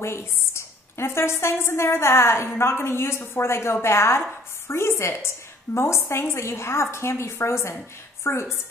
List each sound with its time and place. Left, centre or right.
0.0 s a woman's voice: left